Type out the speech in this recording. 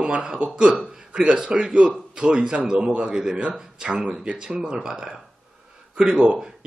하고 끝. 그러니까 설교 더 이상 넘어가게 되면 장로님께 책망을 받아요. 그리고